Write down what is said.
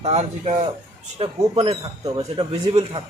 তার যেটা সেটা গোপনে থাকতে হবে, সেটা ভিজিবল থাকতে।